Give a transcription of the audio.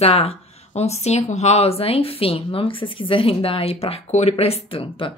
Oncinha com rosa, enfim, o nome que vocês quiserem dar aí pra cor e pra estampa.